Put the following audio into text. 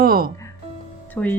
저희.